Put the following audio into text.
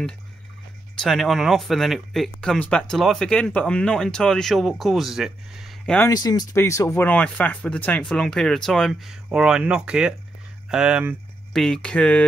Turn it on and off, and then it comes back to life again, but I'm not entirely sure what causes it. It only seems to be sort of when I faff with the tank for a long period of time or I knock it, because